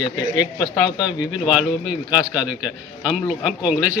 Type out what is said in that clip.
थे। एक प्रस्ताव था विभिन्न वार्डों में विकास कार्यों के। हम कांग्रेसी।